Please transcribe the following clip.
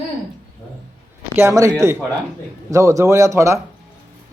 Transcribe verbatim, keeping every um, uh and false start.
Camera इथे. थोडा. जवळ जवळ या थोडा.